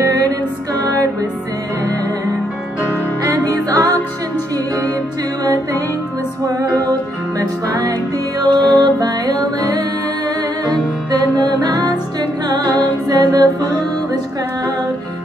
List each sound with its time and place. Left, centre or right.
0.0 s music: right
3.3 s music: right
5.4 s music: right
6.9 s music: right